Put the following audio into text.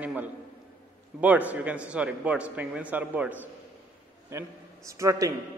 Animal. Birds, you can say, sorry, birds. Penguins are birds. Then strutting.